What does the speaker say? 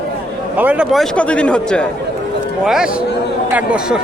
বাবা, এটা বয়স কতদিন হচ্ছে? বয়স 1 বছর।